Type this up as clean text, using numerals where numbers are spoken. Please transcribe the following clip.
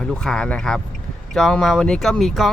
ให้ลูกค้านะครับ จองมาวันนี้ก็มีกล้อง